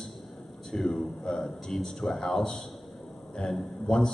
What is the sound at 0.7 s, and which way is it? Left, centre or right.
A man's voice, centre.